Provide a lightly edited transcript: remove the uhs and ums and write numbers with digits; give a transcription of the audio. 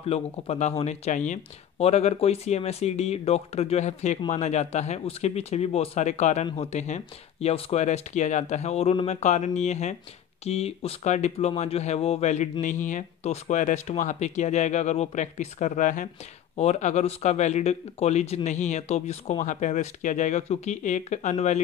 लोगों को पता होने चाहिए। और अगर कोई CMSED doctor जो है फेक माना जाता है, उसके पीछे भी बहुत सारे कारण होते हैं या उसको अरेस्ट किया जाता है। और उनमें कारण ये है कि उसका डिप्लोमा जो है वो वैलिड नहीं है, तो उसको अरेस्ट वहाँ पे किया जाएगा अगर वो प्रैक्टिस कर रहा है। और अगर उसका वैलिड कॉलेज नहीं है तो भी उसको वहाँ पे अरेस्ट किया जाएगा, क्योंकि एक अनवैलिड।